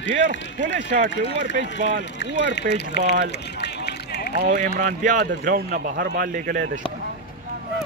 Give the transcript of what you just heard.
ډیر ښکلی شاټ، over pitch ball، over pitch ball، او عمران بیا د ګراوند نه بهر بال لېږلی د.